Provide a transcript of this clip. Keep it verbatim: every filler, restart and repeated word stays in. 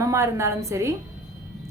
இருந்தாலும் சரி.